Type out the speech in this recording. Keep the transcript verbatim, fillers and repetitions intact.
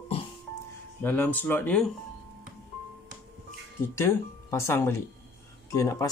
Dalam slot dia kita pasang balik. Okey, nak pasang.